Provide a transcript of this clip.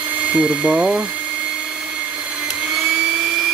Turbo.